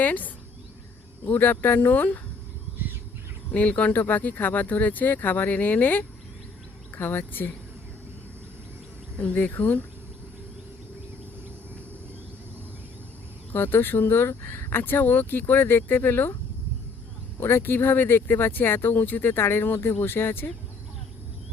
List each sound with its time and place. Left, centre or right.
0.0 s speech: left
3.5 s speech: left
3.9 s speech: left
9.1 s speech: left
9.4 s speech: left
13.5 s speech: left
14.3 s speech: left
17.4 s speech: left